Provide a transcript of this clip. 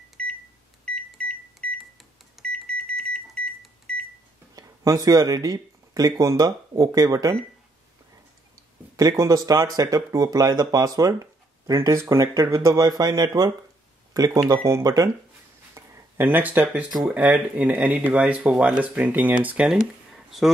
Once you are ready, click on the OK button. Click on the start setup to apply the password. Printer is connected with the Wi-Fi network. Click on the home button. And next step is to add in any device for wireless printing and scanning. So